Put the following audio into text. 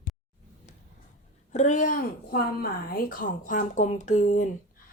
เรื่องความหมายของความกลมกลืน